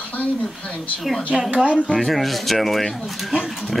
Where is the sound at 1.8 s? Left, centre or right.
Centre.